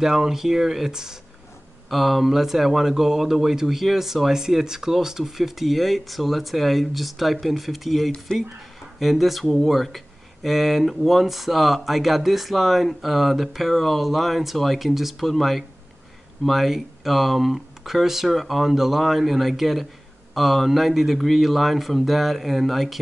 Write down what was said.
Down here it's let's say I want to go all the way to here, so I see it's close to 58. So let's say I just type in 58 feet and this will work. And once I got this line, the parallel line, so I can just put my cursor on the line and I get a 90-degree line from that, and I